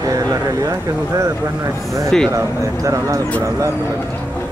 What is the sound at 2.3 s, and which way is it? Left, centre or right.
Speech, right.